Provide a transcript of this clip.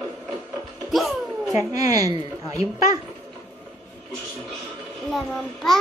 10. Oh, yun pa. Meron pa.